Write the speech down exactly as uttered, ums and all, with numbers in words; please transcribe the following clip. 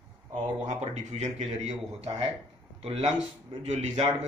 और वहाँ पर डिफ्यूजन के जरिए वो होता है। तो लंग्स जो लिजार्ड में।